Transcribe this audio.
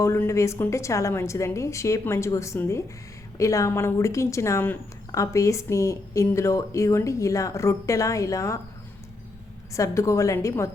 Bowl ఉండి వేసుకుంటే చాలా మంచిదండి, షేప్ మంచిగా వస్తుంది. ఇలా మనం ఉడికించిన ఆ పేస్ట్ని ఇందులో ఇదిగోండి ఇలా రొట్టెలా ఇలా సర్దుకోవాలండి. మొత్తం.